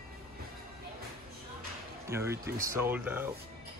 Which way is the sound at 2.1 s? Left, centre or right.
Centre.